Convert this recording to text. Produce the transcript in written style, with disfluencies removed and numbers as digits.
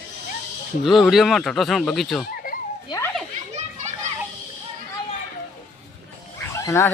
જુઓ વિડીયોમાં ટટોસણ બગીચો. અને આ.